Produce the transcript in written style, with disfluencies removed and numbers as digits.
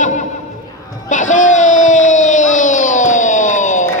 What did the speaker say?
Pasok!